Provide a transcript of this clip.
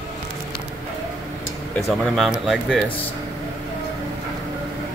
Is I'm gonna mount it like this.